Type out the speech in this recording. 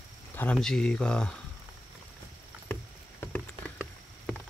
다람쥐가.